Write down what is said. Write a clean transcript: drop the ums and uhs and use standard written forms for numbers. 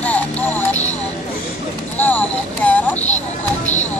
3, 2, 9, 0, 5.